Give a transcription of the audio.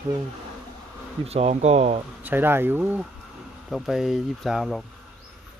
22ก็ใช้ได้อยู่ ต้องไป23หรอก